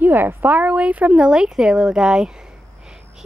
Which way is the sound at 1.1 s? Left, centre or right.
Centre.